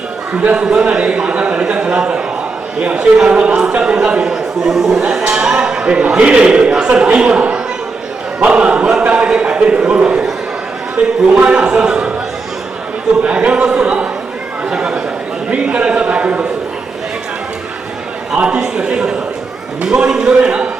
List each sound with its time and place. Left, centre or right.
0.5 s a man's voice: centre
8.4 s choir: right
9.0 s a sound: right
9.4 s a man's voice: right
13.2 s speech: right
14.7 s chatter: centre
15.4 s a sound: right
18.3 s a man's voice: centre